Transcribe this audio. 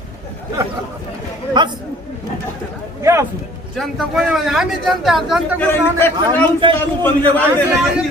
हस. घ्या हसून. जनता कोणी म्हणजे आम्ही जनता, जनता कोण? बंगले बांधले.